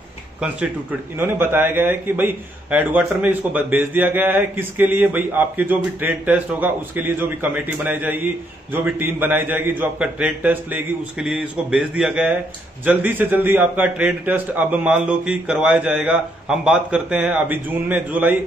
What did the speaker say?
constituted. इन्होंने बताया गया है कि भाई हेडक्वार्टर में इसको भेज दिया गया है। किसके लिए भाई? आपके जो भी ट्रेड टेस्ट होगा उसके लिए जो भी कमेटी बनाई जाएगी, जो भी टीम बनाई जाएगी, जो आपका ट्रेड टेस्ट लेगी, उसके लिए इसको भेज दिया गया है। जल्दी से जल्दी आपका ट्रेड टेस्ट अब मान लो कि करवाया जाएगा। हम बात करते हैं अभी जून में, जुलाई।